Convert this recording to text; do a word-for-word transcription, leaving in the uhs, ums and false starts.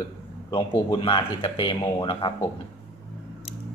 หลวงปู่บุญมาทิตเปโมนะครับผม